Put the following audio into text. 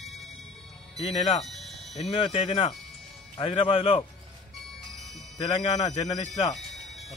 ఈ నెల 8వ తేదీన హైదరాబాద్లో తెలంగాణ జర్నలిస్టుల